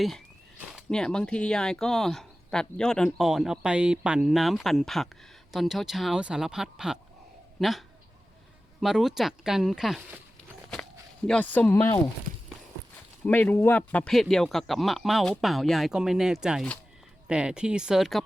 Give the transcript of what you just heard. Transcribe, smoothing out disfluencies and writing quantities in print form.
เนี่ยบางทียายก็ตัดยอดอ่อนๆเอาไปปั่นน้ำปั่นผัก ตอนเช้าๆสารพัดผัก นะ มารู้จักกันค่ะ ยอดส้มเม่า ไม่รู้ว่าประเภทเดียวกับมะเม่าหรือเปล่ายายก็ไม่แน่ใจ แต่ที่ search เข้า